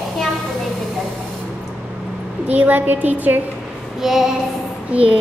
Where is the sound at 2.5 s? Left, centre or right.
Right.